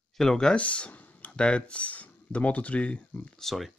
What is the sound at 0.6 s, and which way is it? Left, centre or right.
Speech, left.